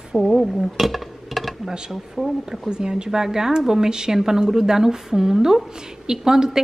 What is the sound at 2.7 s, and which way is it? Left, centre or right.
A woman's voice, centre.